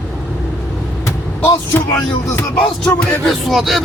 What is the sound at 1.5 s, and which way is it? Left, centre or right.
Speech, left.